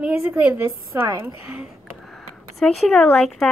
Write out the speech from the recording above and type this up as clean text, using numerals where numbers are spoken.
Musically of this slime. So make sure you go like that.